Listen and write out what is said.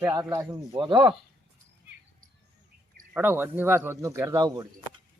આટલા ઉભો તો હડો, વધની વાત, વધનું ઘેર જવું પડશે.